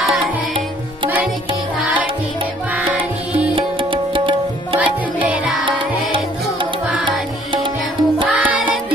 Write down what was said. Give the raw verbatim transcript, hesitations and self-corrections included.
है मन की घाटी में पानी, पथ मेरा है तूफानी, मैं हूँ भारत।